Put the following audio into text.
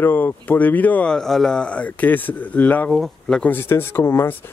Pero por debido a la que es lago, la consistencia es como más.